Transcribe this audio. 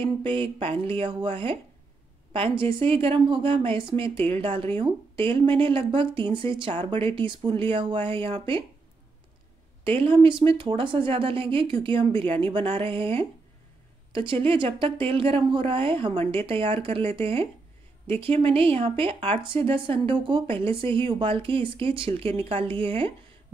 इन पे एक पैन लिया हुआ है। पैन जैसे ही गर्म होगा मैं इसमें तेल डाल रही हूँ। तेल मैंने लगभग 3 से 4 बड़े टीस्पून लिया हुआ है। यहाँ पे तेल हम इसमें थोड़ा सा ज़्यादा लेंगे क्योंकि हम बिरयानी बना रहे हैं। तो चलिए जब तक तेल गर्म हो रहा है हम अंडे तैयार कर लेते हैं। देखिए मैंने यहाँ पे 8 से 10 अंडों को पहले से ही उबाल के इसके छिलके निकाल लिए हैं।